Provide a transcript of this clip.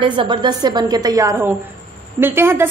ज़बरदस्त से बन के तैयार हों। मिलते हैं 10।